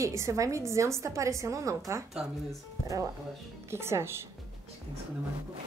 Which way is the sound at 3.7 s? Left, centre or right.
Right.